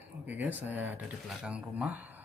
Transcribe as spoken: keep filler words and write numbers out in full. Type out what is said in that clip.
Oke guys, saya ada di belakang rumah.